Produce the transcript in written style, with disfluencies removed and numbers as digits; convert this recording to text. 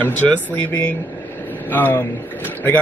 I'm just leaving. I got